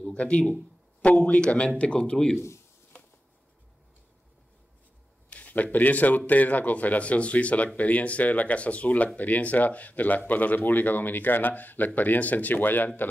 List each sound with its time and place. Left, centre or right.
0.0 s speech: left
5.3 s a man's voice: left